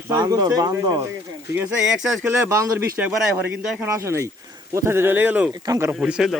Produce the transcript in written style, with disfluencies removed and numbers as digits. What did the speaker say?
বান্দর বান্দর। ঠিক আছে, এক্সারসাইজ করলে বান্দর 20টা একবার আয় পরে, কিন্তু এখন আসে নাই, কোথায় যে চলে গেল? এখানকার পরিচয় দাও।